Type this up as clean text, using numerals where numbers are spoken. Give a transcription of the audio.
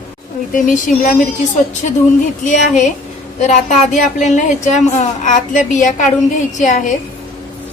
इथे मी शिमला मिरची स्वच्छ धुवून घेतली आहे. तर आता आधी आपल्याला ह्याच्या आतल्या बिया काढून घ्यायची आहेत.